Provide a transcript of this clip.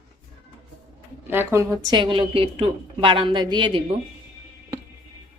এখন হচ্ছে এগুলোকে একটু বারান্দায় দিয়ে দিব।